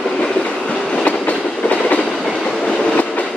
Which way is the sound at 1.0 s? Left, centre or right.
Left.